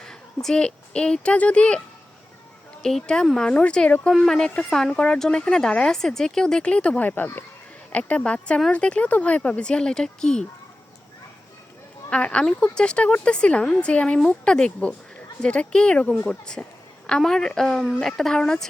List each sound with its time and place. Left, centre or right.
0.4 s speech: centre
2.8 s speech: centre
12.1 s speech: centre